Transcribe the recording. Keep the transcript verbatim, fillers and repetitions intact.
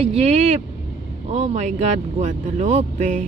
Jeep. Oh my God, Guadalupe.